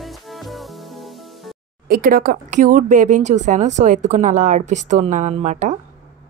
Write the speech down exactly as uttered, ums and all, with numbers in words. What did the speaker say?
ఇక్కడ ఒక క్యూట్ బేబీని చూశాను, సో ఎత్తుకుని అలా ఆడిపిస్తూ ఉన్నాను అనమాట.